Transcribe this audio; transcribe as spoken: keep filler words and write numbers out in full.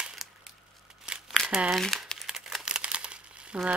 ten, eleven.